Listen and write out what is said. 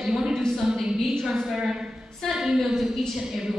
You want to do something, be transparent, send email to each and every.